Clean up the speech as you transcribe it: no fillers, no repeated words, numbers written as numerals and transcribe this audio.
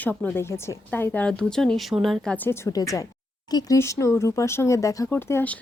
স্বপ্ন দেখেছে। তাই তারা দুজনই সোনার কাছে ছুটে যায়। কি কৃষ্ণ রূপার সঙ্গে দেখা করতে আসলে।